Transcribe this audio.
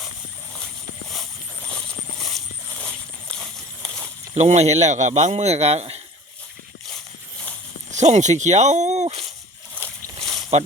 ลงมาเห็นแล้วก็บางมื้อก็ ทรงสีเขียว ปัด